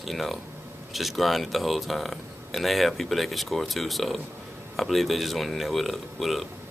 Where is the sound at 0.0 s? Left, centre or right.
Centre.